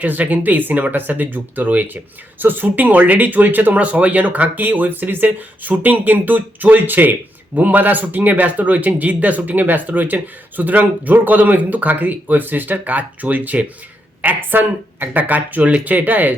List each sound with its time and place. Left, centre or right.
0.0 s speech: right
15.2 s speech: right